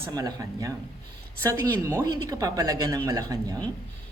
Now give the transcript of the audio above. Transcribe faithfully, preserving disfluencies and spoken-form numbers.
Sa Malacanang. Sa tingin mo, hindi ka papalagan ng Malacanang?